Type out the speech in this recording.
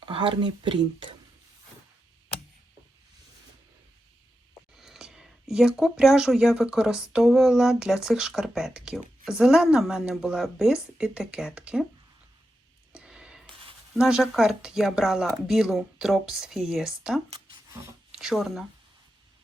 Гарний принт. Яку пряжу я використовувала для цих шкарпетків? Зелена в мене була без етикетки. На жакард я брала білу Drops Fiesta, чорна.